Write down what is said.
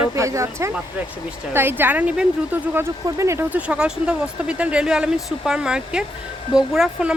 পেয়ে যাচ্ছেন। মাত্র 120 টাকা। তাই যারা নেবেন দ্রুত যোগাযোগ করবেন। এটা হচ্ছে সকাল সন্ধ্যা বস্ত্রবিতান, railway Alamin super market, Bogura. Phone.